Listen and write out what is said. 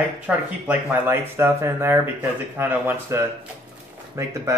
I try to keep like my light stuff in there because it kind of wants to make the